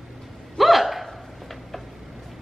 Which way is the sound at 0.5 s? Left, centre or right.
Centre.